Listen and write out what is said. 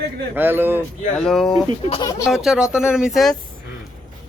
Hello. Hello, হচ্ছে রতনের Mrs.